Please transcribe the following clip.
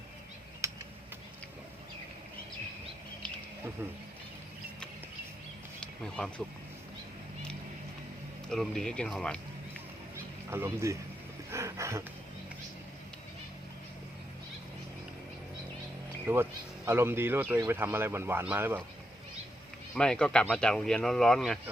มีความสุข อารมณ์ดีก็กินของหวาน อารมณ์ดี หรือว่าอารมณ์ดีหรือว่าตัวเองไปทำอะไรหวานๆมาหรือเปล่า ไม่ก็กลับมาจากโรงเรียนร้อนๆไง